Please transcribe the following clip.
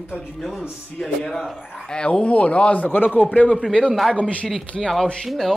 De melancia e era... É horrorosa. Quando eu comprei o meu primeiro Nargo mexeriquinha lá, o chinão.